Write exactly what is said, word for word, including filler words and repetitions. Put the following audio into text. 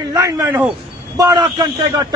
Lineman हो, बारह घंटे का।